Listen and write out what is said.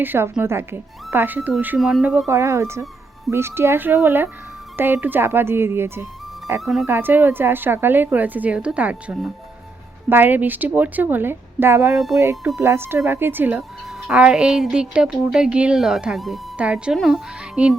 স্বপ্ন থাকে। পাশে তুলসী মণ্ডপও করা হয়েছে। বৃষ্টি আসবে বলে তাই একটু চাপা দিয়ে দিয়েছে। এখনও কাঁচা রয়েছে, আর সকালেই করেছে যেহেতু তার জন্য। বাইরে বৃষ্টি পড়ছে বলে দাবার ওপরে একটু প্লাস্টার বাকি ছিল, আর এই দিকটা পুরোটা গ্রিল দেওয়া থাকবে, তার জন্য ইট।